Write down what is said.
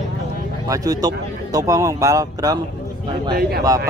បាទជួយទប់ទប់ផងបាល់ក្រឹមបាទ។